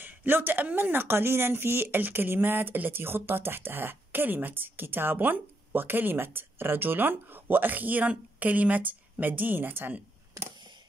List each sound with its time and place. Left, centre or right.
0.0 s speech: right